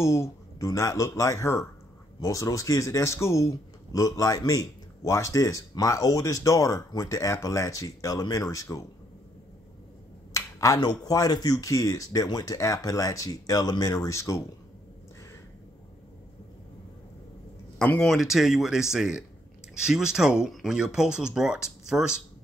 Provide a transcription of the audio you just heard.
Do not look like her. Most of those kids at that school look like me. Watch this. My oldest daughter went to Apalachee Elementary School. I know quite a few kids that went to Apalachee Elementary School. I'm going to tell you what they said. She was told when your post was first